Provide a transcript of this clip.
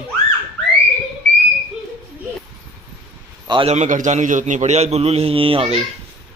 आज हमें घर जाने की जरूरत नहीं पड़ी, आज बुलबुल यहीं आ गई।